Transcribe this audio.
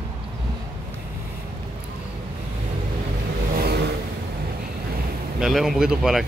Me alejo un poquito para